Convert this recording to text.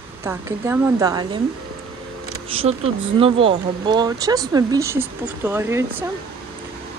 Так, ідемо далі. Що тут з нового? Бо, чесно, більшість повторюється.